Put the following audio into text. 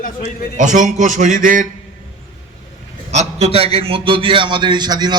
অসংখ্য শহীদের আত্মত্যাগের মধ্য দিয়ে আমাদের এই স্বাধীনতা।